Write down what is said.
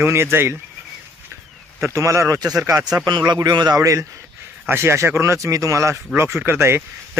घेऊन येत जाईल. तर तुम्हाला रोजच्यासारखा आजचा पण व्लॉग व्हिडिओमध्ये आवडेल अशी आशा करूनच मी तुम्हाला व्लॉग शूट करत आहे.